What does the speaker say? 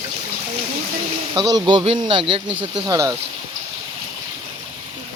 সকল গভীর না, গেট নিচেতে ছাড়া আছে।